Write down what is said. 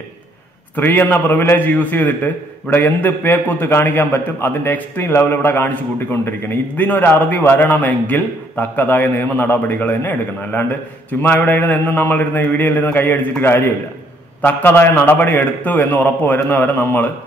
സ്ത്രീ എന്ന privilege use ചെയ്തിട്ട് ഇവിടെ എന്ത് പേക്കൂത്ത് കാണിക്കാൻ പറ്റും അതിന്റെ എക്സ്ട്രീം ലെവൽ ഇവിടെ കാണിച്ചു കൂട്ടിക്കൊണ്ടിരിക്കണം. ഇതിനൊരു അറുതി വരണമെങ്കിൽ തക്കതായ നിയമ നടപടികൾ തന്നെ എടുക്കണം. അല്ലാണ്ട് ചുമ്മാ ഇവിടെ ഇരുന്ന് എന്നും നമ്മളിരുന്ന് വീഡിയോയിലിരുന്ന് കൈയടിച്ചിട്ട് കാര്യമില്ല. തക്കതായ നടപടി എടുത്തു എന്ന് ഉറപ്പ് വരുന്നവരെ നമ്മൾ